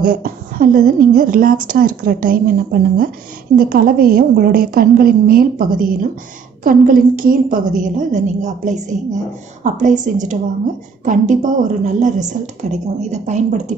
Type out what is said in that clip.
அல்லது நீங்கள் ரிலாக்ஸ்டாக இருக்கிற டைம் என்ன பண்ணுங்கள், இந்த கலவையை உங்களுடைய கண்களின் மேல் பகுதியிலும் கண்களின் கீழ் பகுதியிலும் இதை நீங்கள் அப்ளை செய்யுங்க. அப்ளை செஞ்சுட்டு வாங்க, கண்டிப்பாக ஒரு நல்ல ரிசல்ட் கிடைக்கும். இதை பயன்படுத்தி.